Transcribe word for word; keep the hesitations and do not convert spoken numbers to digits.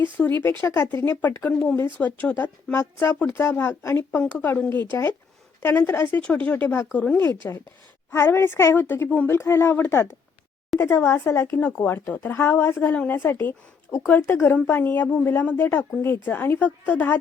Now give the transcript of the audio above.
सुरीपेक्षा कात्रीने पटकन बोंबील स्वच्छ होतात. मागचा पुढचा भाग आणि पंख काढून घ्यायचे आहेत. त्यानंतर असे छोटे छोटे भाग करून घ्यायचे आहेत. फार वेळेस काय होतं की बोंबील खायला आवडतात, त्याचा वास आला की नको वाटतो. तर हा वास घालवण्यासाठी उकळतं गरम पाणी या बोंबिलामध्ये टाकून घ्यायचं आणि फक्त दहा.